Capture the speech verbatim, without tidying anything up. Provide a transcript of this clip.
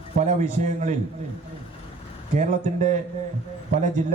പല വിഷയങ്ങളിൽ കേരളത്തിന്റെ പല ജില്ല.